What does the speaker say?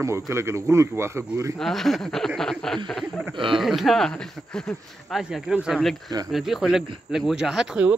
کله کله غرونو کې واښه ګوري. نه، هسې اکرم صاحب، لږ دې خو لږ وجاهت خو یې.